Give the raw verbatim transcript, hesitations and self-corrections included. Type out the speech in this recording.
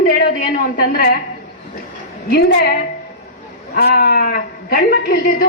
ಹೇಳೋದು ಏನು ಅಂತಂದ್ರೆ, ಹಿಂದೆ ಆ ಗಂಡ್ಮಕ್ಳು ಇಲ್ದಿದ್ದು.